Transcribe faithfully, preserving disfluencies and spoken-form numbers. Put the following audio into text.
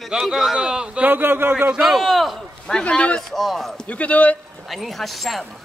Go, go, go, go, go, go, go, go. My hat is off. You can do it. I need Hashem.